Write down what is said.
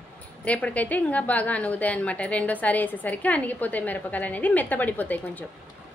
రేపటికైతే ఇంకా బాగా అనుగుతాయి అనమాట. రెండోసారి వేసేసరికి అణిగిపోతాయి మిరపకాయలు అనేది, మెత్తబడిపోతాయి కొంచెం.